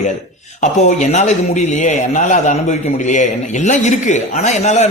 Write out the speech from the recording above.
அப்போ என்னால இது முடியலையே, என்னால அதை அனுபவிக்க முடியலையே, எல்லாம் இருக்கு, ஆனா என்னால.